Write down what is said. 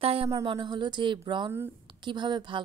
তাই আমার মনে হলো যে এই ব্রণ কিভাবে ভালো।